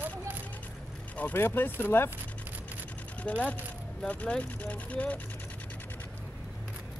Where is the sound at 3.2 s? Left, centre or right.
Centre.